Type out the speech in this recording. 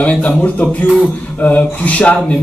Ovviamente ha molto più charme.